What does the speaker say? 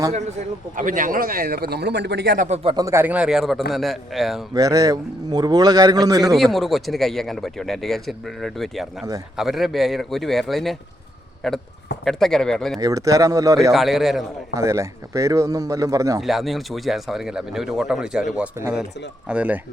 അപ്പൊ ഞങ്ങൾ നമ്മളും വണ്ടി പണിക്കാരൻ. അപ്പൊ പെട്ടെന്ന് കാര്യങ്ങൾ അറിയാതെ പെട്ടെന്ന് തന്നെ. വേറെ മുറിവുകളോ കാര്യങ്ങളൊന്നും ഇല്ലെന്ന്? ചെറിയ മുറി കൊച്ചിന് കയ്യെ കണ്ട് പറ്റിയുണ്ട്. എൻ്റെ കയ്യിൽ ബ്ലഡ് പറ്റിയായിരുന്നു. അവരുടെ ഒരു വിരലിന് ഇടത്തേക്കര വിരലിന്. എവിടുത്തുകാരാന്ന് വല്ലതും അറിയാമോ? കാളികറുകാരെന്ന് പറയും. അതെ അല്ലേ? പേര് ഒന്നും വല്ലതും പറഞ്ഞോ? ഇല്ല, അത് ഞങ്ങൾ ചോദിച്ചാൽ സമരമില്ല. പിന്നെ ഒരു ഓട്ടം വിളിച്ചു അവർ ഹോസ്പിറ്റലിൽ. അതെ അല്ലേ?